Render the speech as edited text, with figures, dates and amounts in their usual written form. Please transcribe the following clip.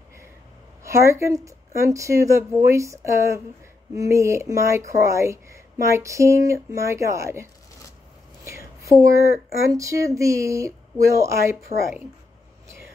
Hearken unto the voice of me, my cry, my King, my God. For unto thee will I pray.